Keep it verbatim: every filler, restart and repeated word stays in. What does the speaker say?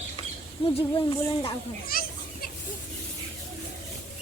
હું જીવન બોલન લાવું.